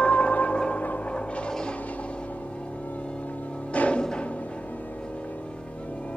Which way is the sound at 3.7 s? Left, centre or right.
Left.